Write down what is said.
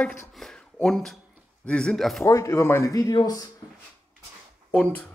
Und sie sind erfreut über meine Videos und